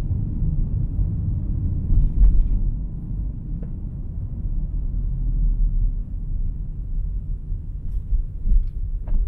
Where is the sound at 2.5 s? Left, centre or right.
Centre.